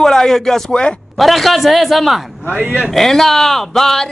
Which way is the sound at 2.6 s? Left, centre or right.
Right.